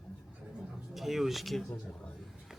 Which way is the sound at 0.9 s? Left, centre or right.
Centre.